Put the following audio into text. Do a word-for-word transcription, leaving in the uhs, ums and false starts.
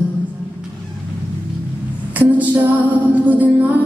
Can the child within our